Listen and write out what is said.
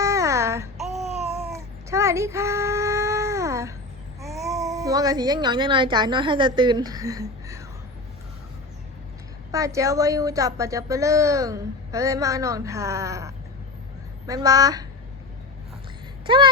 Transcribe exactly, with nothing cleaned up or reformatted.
สวัสดีค่ะ หัวกะสียังหยองยังน้อยจ้านอนให้จะตื่น ป้าเจ้าบ่อยู่จับป้าเจ้าไปเลิ่งก็เลยมาเอาน้องทา แม่นบ่ สวัส